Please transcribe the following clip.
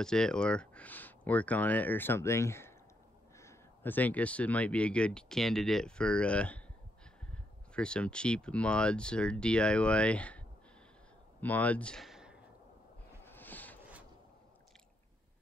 With it or work on it or something. I think this might be a good candidate for some cheap mods or DIY mods.